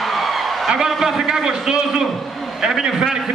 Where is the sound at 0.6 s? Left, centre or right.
Centre.